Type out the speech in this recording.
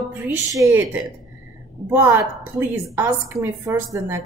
Appreciate it. But please ask me first the next.